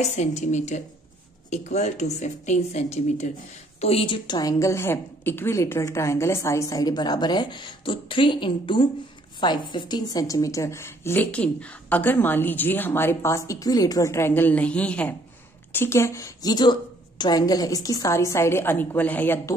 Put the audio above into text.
Centimetre equal to 15 centimetre. तो ये जो ट्रायंगल है इक्विलेटरल ट्रायंगल है, सारी साइडें बराबर है, तो 3 into 5 15 centimetre. लेकिन अगर मान लीजिए हमारे पास इक्विलेटरल ट्रायंगल नहीं है, ठीक है, ये जो ट्रायंगल है इसकी सारी साइडें अनइक्वल है या दो।